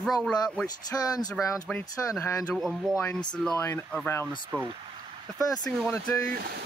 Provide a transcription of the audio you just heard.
Roller which turns around when you turn the handle and winds the line around the spool. The first thing we want to do